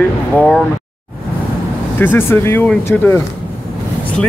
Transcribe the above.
Warm. This is a view into the